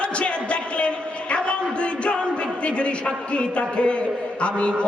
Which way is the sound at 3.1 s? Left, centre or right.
Left.